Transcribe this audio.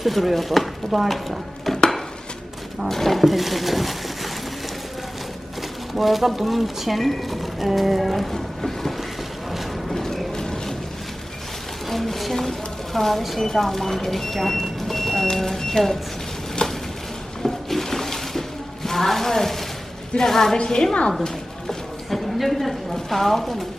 Duruyor bu. Bu daha güzel. Daha kaliteli duruyor. Bu arada bunun için kahve şeyi de almam gerekiyor. Kağıt. Aa, bir kahve şeyi mi aldın? Hadi güle güle kullan. Sağ ol canım.